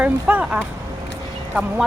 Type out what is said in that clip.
Pa ah. Kamwa.